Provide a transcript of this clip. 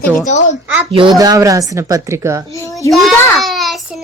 యూదా వ్రాసిన పత్రిక. యూదా.